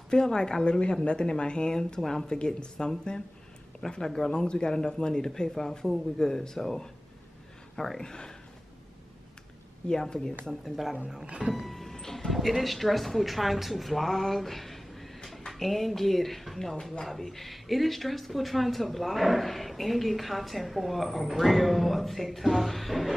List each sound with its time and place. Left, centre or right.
0.1 s speech: centre
2.3 s speech: left
8.0 s speech: centre
9.8 s speech: centre
10.6 s speech: centre
11.2 s speech: centre
11.5 s music: centre
12.3 s speech: centre